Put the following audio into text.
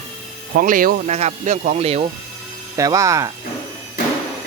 ของเหลวนะครับ เรื่องของเหลว แต่ว่า